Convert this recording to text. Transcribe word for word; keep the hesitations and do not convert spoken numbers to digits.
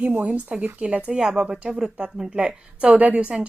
ही मोहीम स्थगित केल्याचं याबाबतच्या वृत्तात म्हटलंय. चौदा दिवसांच्या.